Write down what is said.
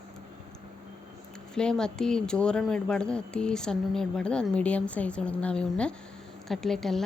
Flame ಅತಿ ಜೋರನ್ನು ಇಡಬಾರ್ದು, ಅತಿ ಸಣ್ಣನೂ ಇಡಬಾರ್ದು. ಒಂದು ಮೀಡಿಯಮ್ ಸೈಜ್ ಒಳಗೆ ನಾವು ಇವನ್ನ ಕಟ್ಲೆಟ್ ಎಲ್ಲ.